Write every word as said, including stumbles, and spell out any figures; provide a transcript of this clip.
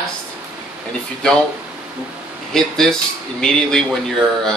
And if you don't hit this immediately when you're uh,